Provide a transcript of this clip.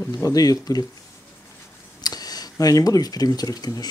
От воды и от пыли. Но я не буду экспериментировать, конечно.